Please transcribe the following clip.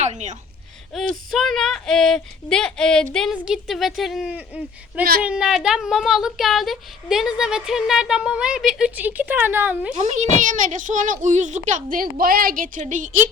Gelmiyor. Sonra Deniz gitti veterinerden mama alıp geldi. Deniz de veterinerden mamayı bir 3 2 tane almış. Ama yine yemedi. Sonra uyuzluk yaptı. Deniz bayağı getirdi. İlk